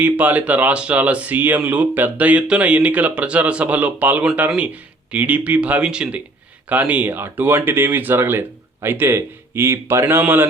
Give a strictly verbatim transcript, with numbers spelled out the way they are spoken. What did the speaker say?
పాలిత రాష్ట్రాల సీఎంలు పెద్ద ఎత్తున ఎన్నికల ప్రచార సభలో పాల్గొంటారని టీడీపీ భావించింది. కానీ అటువంటిదేమీ జరగలేదు. అయితే ఈ పరిణామాల.